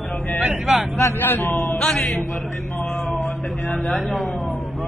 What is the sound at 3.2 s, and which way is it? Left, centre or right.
Speech, left.